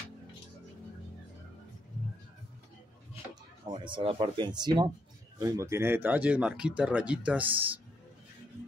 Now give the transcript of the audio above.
Bueno, esta es la parte de encima. Lo mismo, tiene detalles, marquitas, rayitas.